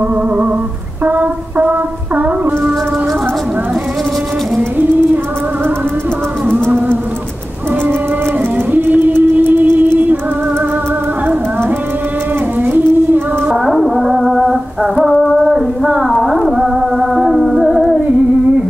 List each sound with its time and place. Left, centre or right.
1.0 s music: right
8.7 s music: right
13.7 s music: centre
15.0 s female singing: centre
15.9 s music: centre